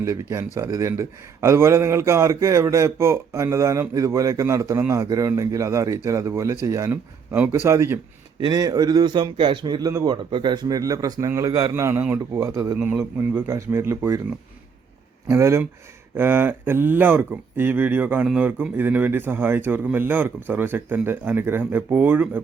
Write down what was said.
ലഭിക്കാൻ സാധ്യതയുണ്ട്. അതുപോലെ നിങ്ങൾക്ക് ആർക്ക് എവിടെ എപ്പോൾ അന്നദാനം ഇതുപോലെയൊക്കെ നടത്തണം എന്ന് ആഗ്രഹമുണ്ടെങ്കിൽ അത് അറിയിച്ചാൽ അതുപോലെ ചെയ്യാനും നമുക്ക് സാധിക്കും. ഇനി ഒരു ദിവസം കാശ്മീരിലൊന്ന് പോകണം. ഇപ്പോൾ കാശ്മീരിലെ പ്രശ്നങ്ങൾ കാരണമാണ് അങ്ങോട്ട് പോകാത്തത്. നമ്മൾ മുൻപ് കാശ്മീരിൽ പോയിരുന്നു. ഏതായാലും എല്ലാവർക്കും, ഈ വീഡിയോ കാണുന്നവർക്കും ഇതിനുവേണ്ടി സഹായിച്ചവർക്കും എല്ലാവർക്കും സർവശക്തന്റെ അനുഗ്രഹം എപ്പോഴും.